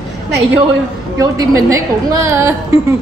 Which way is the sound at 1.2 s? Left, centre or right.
Centre.